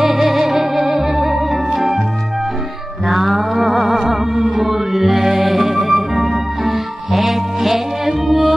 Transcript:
남 몰래 애태워.